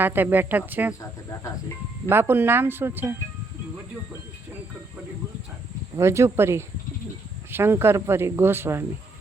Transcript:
સાથે બેઠક છે. સાથે બેઠા છે. બાપુનું નામ શું છે? વજુપરી શંકરપરી ગોસ્વામી. વજુપરી શંકરપરી ગોસ્વામી.